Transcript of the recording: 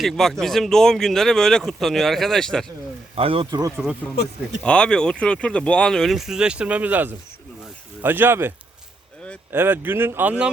Bak bizim doğum günleri böyle kutlanıyor arkadaşlar. Hadi otur otur otur. Abi otur otur da bu anı ölümsüzleştirmemiz lazım. Hacı abi. Evet. Evet, günün anlam